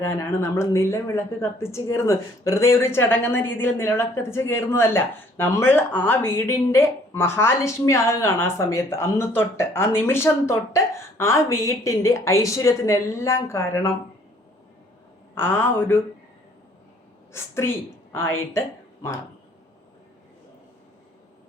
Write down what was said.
ാണ് നമ്മൾ നിലവിളക്ക് കത്തിച്ച് കയറുന്നത്. വെറുതെ ഒരു ചടങ്ങെന്ന രീതിയിൽ നിലവിളക്ക് കത്തിച്ച് കയറുന്നതല്ല. നമ്മൾ ആ വീടിന്റെ മഹാലക്ഷ്മി ആകുകയാണ് ആ സമയത്ത്. അന്ന് തൊട്ട്, ആ നിമിഷം തൊട്ട് ആ വീട്ടിന്റെ ഐശ്വര്യത്തിനെല്ലാം കാരണം ആ ഒരു സ്ത്രീ ആയിട്ട് മാറും.